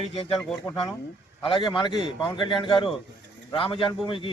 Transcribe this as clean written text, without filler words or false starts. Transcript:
చేయించాలని కోరుకుంటున్నాను. అలాగే మనకి పవన్ కళ్యాణ్ గారు రామ జన్మభూమికి.